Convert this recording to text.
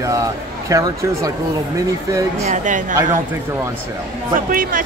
Characters, like the little minifigs. Yeah, they're not. I don't think they're on sale. So pretty much.